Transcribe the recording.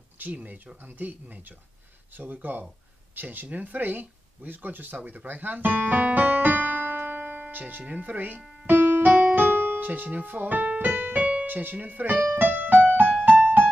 G major and D major. So we go changing in 3. We're going to start with the right hand, changing in 3, changing in 4, changing in 3.